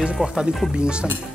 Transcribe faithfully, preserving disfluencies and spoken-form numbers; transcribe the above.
Cortado em cubinhos também.